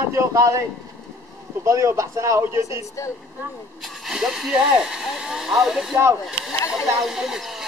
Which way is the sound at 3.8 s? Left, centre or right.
Centre.